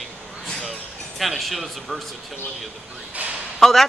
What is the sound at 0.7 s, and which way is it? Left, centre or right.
Speech, centre.